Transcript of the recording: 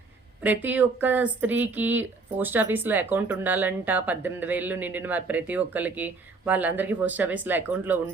ప్రతి ఒక్క స్త్రీకి పోస్ట్ ఆఫీస్లో అకౌంట్ ఉండాలంట. 18,000 నిండిన వారు ప్రతి ఒక్కరికి, వాళ్ళందరికీ పోస్ట్ ఆఫీస్లో అకౌంట్లో.